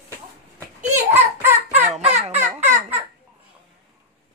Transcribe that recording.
ហៅមកហៅមក។